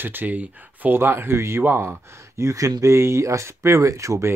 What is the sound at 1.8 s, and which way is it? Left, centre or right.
Speech, right.